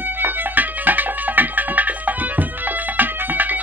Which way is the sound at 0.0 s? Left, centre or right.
Right.